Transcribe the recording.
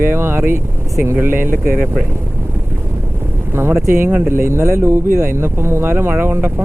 മാറി സിംഗിൾ ലൈനിൽ കയറിയപ്പോഴേ നമ്മുടെ ചെയിൻ കണ്ടില്ലേ, ഇന്നലെ ലൂബ് ചെയ്താ, ഇന്നിപ്പം മൂന്നാല് മഴ കൊണ്ടപ്പം.